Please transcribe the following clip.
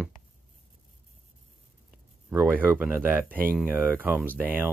Really hoping that that ping comes down.